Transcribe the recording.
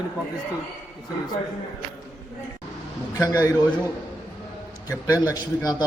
ప్రార్థిస్తూ సెలవు. ముఖ్యంగా ఈరోజు కెప్టెన్ లక్ష్మీకాంత.